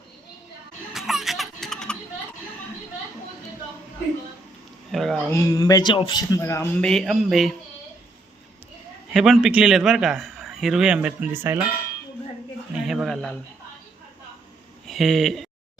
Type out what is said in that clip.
हे बघा आंब्याचे ऑप्शन बघा, आंबे आंबे. हे पण पिकलेले आहेत बरं का, हिरवे आंबे आहेत पण दिसायला. आणि हे बघा लाल हे.